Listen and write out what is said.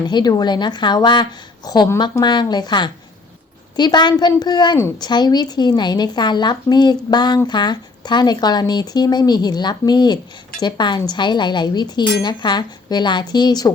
ให้ดูเลยนะคะว่าคมมากๆเลยค่ะ ที่บ้านเพื่อนๆใช้วิธีไหนในการลับมีดบ้างคะ ถ้าในกรณีที่ไม่มีหินลับมีด เจ๊ปานใช้หลาย ๆ วิธีนะคะ เวลาที่ฉุก